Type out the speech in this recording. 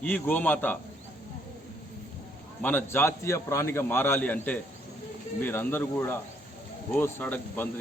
ఈ గోమాత మన జాతీయ ప్రాణిగా మారాలి అంటే మీరందరూ కూడా గో సడక్ బంద్.